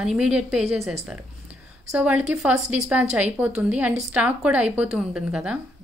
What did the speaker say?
Immediate pay చేసేస్తారు. So వాళ్ళకి first dispatch అయిపోతుంది అండ్ స్టాక్ కూడా అయిపోతూ ఉంటుంది కదా.